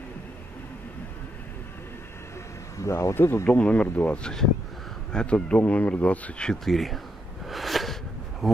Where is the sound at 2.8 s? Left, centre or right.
Left.